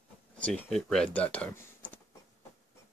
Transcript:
See, it read that time.